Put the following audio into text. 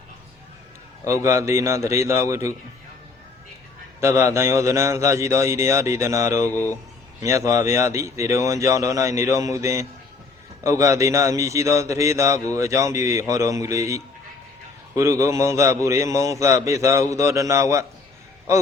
ဥဂ္ဂသေနသူဌေးသားဝတ္ထု သဗ္ဗသံယောဇနံ အစရှိသော ဤတရားဒေသနာတော်ကို မြတ်စွာဘုရားသည် ဇေတဝန်ကျောင်းတော်၌ နေတော်မူစဉ် ဥဂ္ဂသေနအမည်ရှိသော သူဌေးသားကို အကြောင်းပြု၍ ဟောတော်မူလေ၏။ Kuruko muñca pure muñca pacchā ဟူသောတဏှာဝတ် ဥ